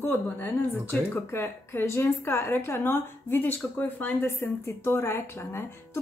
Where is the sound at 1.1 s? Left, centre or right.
Left.